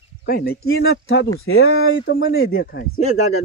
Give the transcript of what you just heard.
કઈ નક્કી નથી થતું છે, એ તો મને દેખાય. છે દાદા.